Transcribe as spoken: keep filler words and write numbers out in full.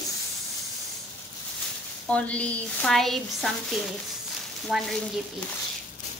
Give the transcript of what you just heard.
Only five something. It's one ringgit each.